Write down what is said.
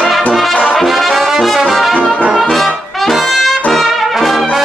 (no speech)